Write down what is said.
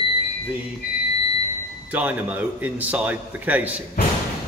The dynamo inside the casing.